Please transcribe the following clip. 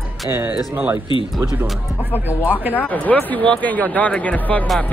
And it smell like pee. What you doing? I'm fucking walking out. What if you walk in, your daughter getting fucked by a